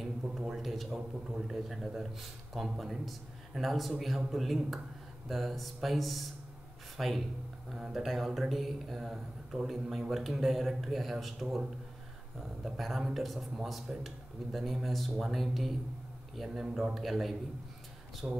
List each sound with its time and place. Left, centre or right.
0.4 s a man's voice: centre
12.6 s a man's voice: centre
18.2 s speech: right